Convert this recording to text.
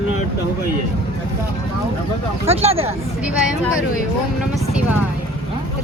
કેટલા દેવાના? શિવાય એમ કરવું, ઓમ નમઃ શિવાય.